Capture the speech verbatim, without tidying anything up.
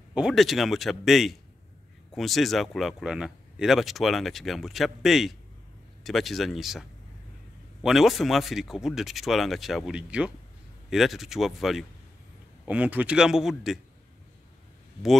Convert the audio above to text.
Obudde kigambo kya bbeeyi ku nsi ezaakulaakulana, era bakitwala nga kigambo kya bbeeyi, tebakizannyisa. Wano ewaffe mu Afirika obudde tukitwala nga kya bulijjo era tetukiwa value. Omuntu ekigambo budde.